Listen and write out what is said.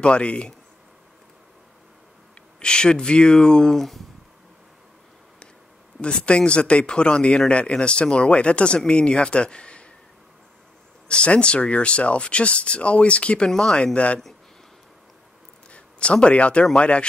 Everybody should view the things that they put on the internet in a similar way. That doesn't mean you have to censor yourself. Just always keep in mind that somebody out there might actually